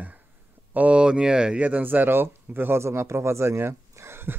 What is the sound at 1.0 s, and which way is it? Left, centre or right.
Speech, centre.